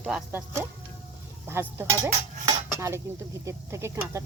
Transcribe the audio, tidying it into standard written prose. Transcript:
তো আস্তে আস্তে ভাজতে হবে, নাহলে কিন্তু ভিতর থেকে কাঁচা।